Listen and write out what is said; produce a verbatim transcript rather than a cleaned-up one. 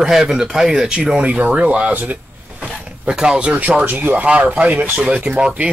Having to pay that you don't even realize it, because they're charging you a higher payment so they can mark the